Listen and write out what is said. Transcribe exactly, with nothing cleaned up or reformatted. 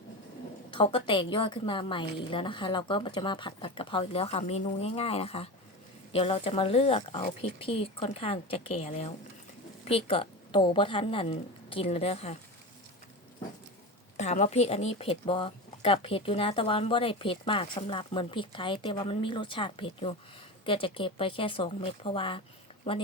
เขาก็แตกยอดขึ้นมาใหม่อีกแล้วนะคะ เราก็จะมาผัดผัดกะเพราอีกแล้วค่ะ เมนูง่าย ๆนะคะ เดี๋ยวเราจะมาเลือกเอาพริกที่ค่อนข้างจะแก่แล้ว พริกก็โตบ่ทันนั่นกินแล้วเด้อค่ะ ถามว่าพริกอันนี้เผ็ดบ่กับเผ็ดอยู่นะ แต่ว่ามันบ่ได้เผ็ดมากสำหรับเหมือนพริกไทย แต่ว่ามันมีรสชาติเผ็ดอยู่แต่จะเก็บไปแค่สองเม็ดเพราะว่า